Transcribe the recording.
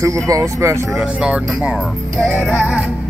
Super Bowl special that's starting tomorrow.